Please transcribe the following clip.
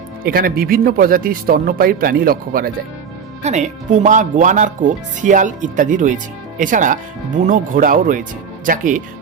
এখানে বিভিন্ন প্রজাতির স্তন্যপায়ী প্রাণী লক্ষ্য করা যায়। এখানে পুমা, গুয়ানাকো, শিয়াল ইত্যাদি রয়েছে। এছাড়া বুনো ঘোড়াও রয়েছে, যাকে